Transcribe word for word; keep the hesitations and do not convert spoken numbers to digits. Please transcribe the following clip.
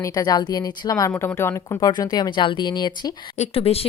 পানিটা জাল দিয়ে নিচ্ছিলাম, আর মোটামুটি অনেকক্ষণ পর্যন্তই আমি জাল দিয়ে নিয়েছি। একটু বেশি।